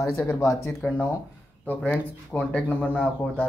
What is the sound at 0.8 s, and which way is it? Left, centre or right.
Speech, left.